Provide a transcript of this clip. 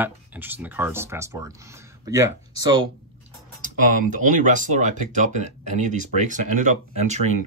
Interested in the cards, fast forward. But yeah, so the only wrestler I picked up in any of these breaks, and I ended up entering